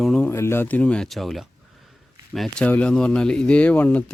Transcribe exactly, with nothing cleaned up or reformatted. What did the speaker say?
എല്ലാത്തിനും മാച്ചാവില്ല. മാച്ചാവില്ല എന്ന് പറഞ്ഞാൽ ഇതേ വണ്ണത്തിൽ.